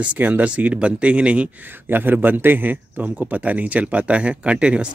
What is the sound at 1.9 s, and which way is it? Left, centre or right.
Speech, right.